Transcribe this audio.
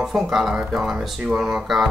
Font color ပဲပြောင်းလိုက်မယ်။ C1 color။